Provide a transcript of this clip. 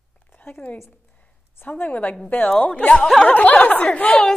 I feel like it's gonna be something with like Bill. Yeah, oh, you're close. You're close.